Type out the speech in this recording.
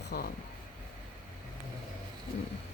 ครอง